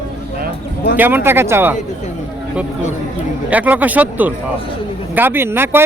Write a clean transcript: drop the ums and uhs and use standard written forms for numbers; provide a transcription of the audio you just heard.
কেমন টাকা চাওয়া? 1,70,000। গাবিন না কয়?